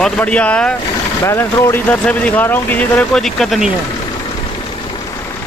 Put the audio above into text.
बहुत बढ़िया है, बैलेंस रोड इधर से भी दिखा रहा हूँ, किसी तरह कोई दिक्कत नहीं है।